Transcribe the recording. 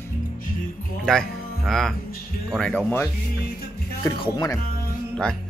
Đây, con này độ mới kinh khủng anh em. Đây.